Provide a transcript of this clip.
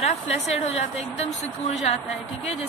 Flaccid हो जाता है, एकदम सिकुड़ जाता है, ठीक है।